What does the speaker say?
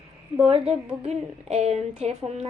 Bu arada bugün telefonumdan